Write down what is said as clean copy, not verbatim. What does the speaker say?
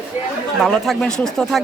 ভালো থাকবেন, সুস্থ থাকবেন।